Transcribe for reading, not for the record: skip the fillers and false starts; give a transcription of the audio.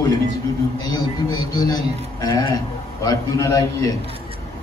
Lèmi ti dúdú? Ẹ̀yin ò dúdú, ẹ jóná ni. Ẹ̀ẹ́n, wàá jóná láyé ẹ̀.